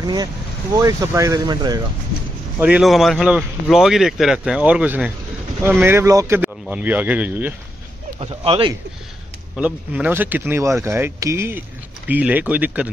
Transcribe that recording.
नहीं है, वो एक सरप्राइज एलिमेंट रहेगा। और ये लोग हमारे मतलब व्लॉग ही देखते रहते हैं और कुछ नहीं। और मेरे व्लॉग के मानवी आगे गई हुई है। अच्छा आ गई, मतलब मैंने उसे कितनी बार कहा है कि पी ले, कोई दिक्कत नहीं।